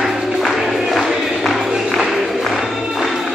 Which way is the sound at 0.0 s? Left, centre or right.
Centre.